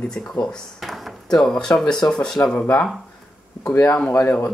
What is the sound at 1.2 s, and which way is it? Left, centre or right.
Speech, centre.